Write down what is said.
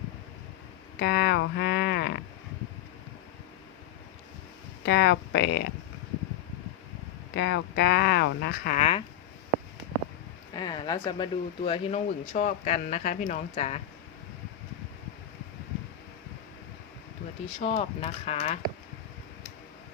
95 98 99 นะคะ เราจะมาดูตัวที่น้องหวึงชอบกันนะคะ พี่น้องจ๋า ตัวที่ชอบนะคะ